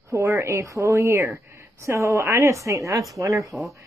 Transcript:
for a full year. So I just think that's wonderful.